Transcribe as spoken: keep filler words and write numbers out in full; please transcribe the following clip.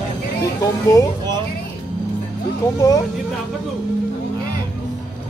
Big combo. Big combo. Dia dapet lu.